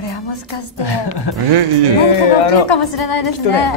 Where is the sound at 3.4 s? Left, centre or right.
Left.